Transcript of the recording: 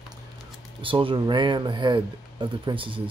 The soldier ran ahead of the princesses.